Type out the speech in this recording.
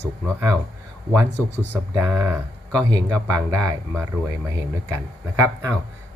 ศุกร์เนาะอ้าววันศุกร์สุดสัปดาห์ ก็เฮงก็ปังได้มารวยมาเฮงด้วยกันนะครับอ้าว